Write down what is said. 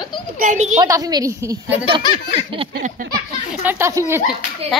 ओ toffee मेरी, toffee मेरी।